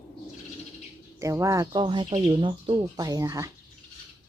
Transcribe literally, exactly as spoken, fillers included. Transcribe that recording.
แต่ว่าก็ให้เขาอยู่นอกตู้ไปนะคะ